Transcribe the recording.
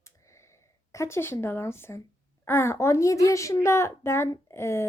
Kaç yaşında lan sen? Aa, 17 yaşında ben.